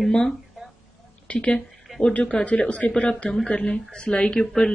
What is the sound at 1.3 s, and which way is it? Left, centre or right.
Speech, left.